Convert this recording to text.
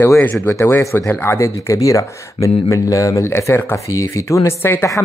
تواجد وتوافد هالأعداد الكبيرة من الأفارقة في تونس سيتحمل.